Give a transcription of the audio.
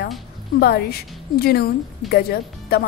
बारिश, जुनून, गजब, तमाशा।